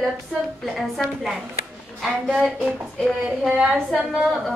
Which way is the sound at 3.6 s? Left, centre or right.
Centre.